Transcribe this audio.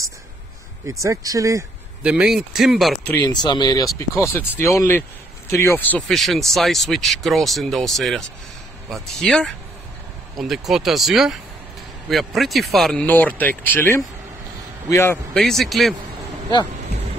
It's actually the main timber tree in some areas because it's the only tree of sufficient size which grows in those areas. But here on the Côte d'Azur, we are pretty far north actually. We are basically, yeah,